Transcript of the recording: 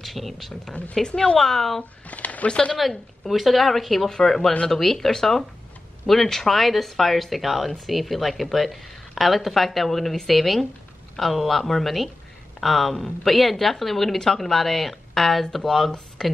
Change sometimes. It takes me a while. We're still gonna have our cable for what, another week or so. We're gonna try this Firestick out and see if we like it, but I like the fact that we're gonna be saving a lot more money. But yeah, definitely we're gonna be talking about it as the vlogs